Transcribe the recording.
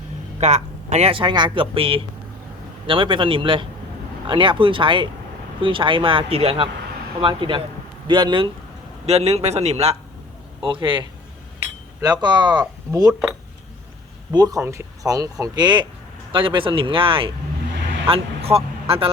กะอันเนี้ยใช้งานเกือบปี ยังไม่เป็นสนิมเลย อันเนี้ยเพิ่งใช้มากี่เดือนครับ ประมาณกี่เดือน เดือนนึง เดือนนึงเป็นสนิมละ โอเค แล้วก็บูทของเก๊ก็จะเป็นสนิมง่าย อันข้ออันต